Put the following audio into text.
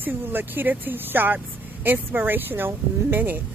To Laketta T. Sharp's Inspirational Minute.